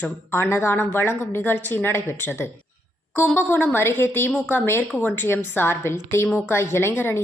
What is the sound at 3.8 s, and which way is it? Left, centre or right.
A woman's voice, left.